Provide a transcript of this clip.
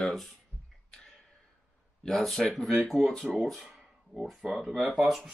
Jeg havde sat en vækkeur til 8, 8.40. Det var jeg bare skulle.